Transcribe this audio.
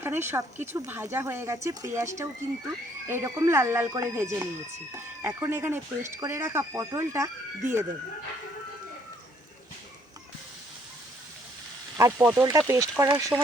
এখানে সব কিছু ভাজা হয়ে গেছে, পেঁয়াজটাও কিন্তু এইরকম লাল লাল করে ভেজে নিয়েছি। এখন এখানে পেস্ট করে রাখা পটলটা দিয়ে দেব। আর পটলটা পেস্ট করার সময়।